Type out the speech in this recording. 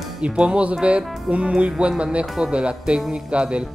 Y podemos ver un muy buen manejo de la técnica del